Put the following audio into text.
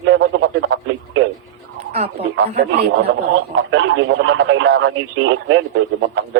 Problema doon kasi naka-plate ka eh. Opo, naka-plate na po ako. Actually, di mo naman na kailangan yung CS na yun. Pwede mong tanggalin.